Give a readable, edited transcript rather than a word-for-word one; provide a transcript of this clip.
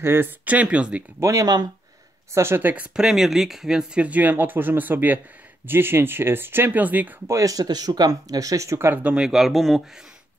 Z Champions League, bo nie mam saszetek z Premier League, więc stwierdziłem, otworzymy sobie 10 z Champions League, bo jeszcze też szukam 6 kart do mojego albumu.